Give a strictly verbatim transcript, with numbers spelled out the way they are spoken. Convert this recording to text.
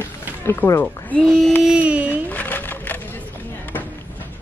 Y cubrebocas. Sí.